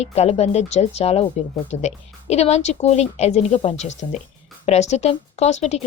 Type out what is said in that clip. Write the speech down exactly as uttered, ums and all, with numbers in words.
కలబంద జెల్ చాలా ఉపయోగపడుతుంది. ఇది మంచి కూలింగ్ ఏజెంట్గా పనిచేస్తుంది. ప్రస్తుతం కాస్మెటిక్.